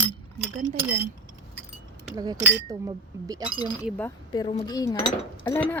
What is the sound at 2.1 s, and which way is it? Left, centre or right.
Speech, centre.